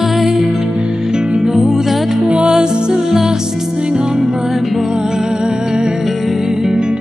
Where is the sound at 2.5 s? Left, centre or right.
Centre.